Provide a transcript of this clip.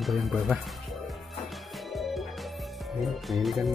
Yang bawah. Nah, ini kan.